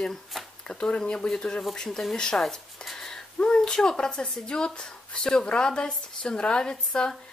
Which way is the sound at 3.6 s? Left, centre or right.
Centre.